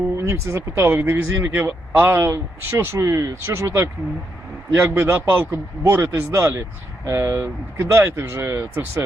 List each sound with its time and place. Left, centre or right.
0.2 s a man's voice: right